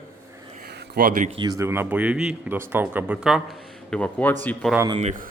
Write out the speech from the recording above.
Квадрік їздив на бойові, доставка БК, евакуації поранених.